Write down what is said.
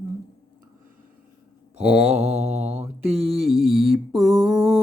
ผ่อตี้ปื